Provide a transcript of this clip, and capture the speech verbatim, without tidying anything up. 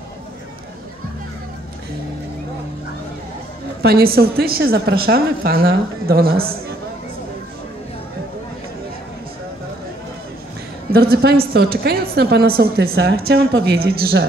Panie sołtysie, zapraszamy pana do nas. Drodzy Państwo, czekając na pana sołtysa, chciałam powiedzieć, że